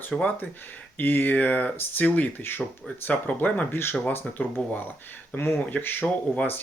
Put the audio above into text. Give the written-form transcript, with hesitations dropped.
Працювати і зцілити, щоб ця проблема більше вас не турбувала. Тому, якщо у вас